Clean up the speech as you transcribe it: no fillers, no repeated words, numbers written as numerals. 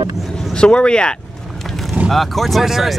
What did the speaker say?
So where are we at? Quartzsite, Arizona.